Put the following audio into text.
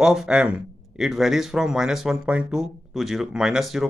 Of m, it varies from minus 1.2 to minus 0.